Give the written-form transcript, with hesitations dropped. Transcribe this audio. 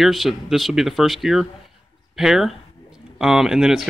So this will be the first gear pair, and then it's